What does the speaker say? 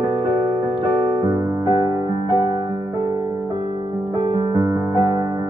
(no speech)